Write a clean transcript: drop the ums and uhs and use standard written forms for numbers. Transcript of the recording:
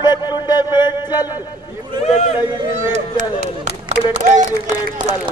ఎట్లుండే మేడ్చల్, ఇప్పుడు ఎట్లయింది మేడ్చల్, ఇప్పుడు ఎట్లయింది మేడ్చల్.